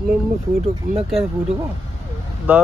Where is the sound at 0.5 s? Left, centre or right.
Centre.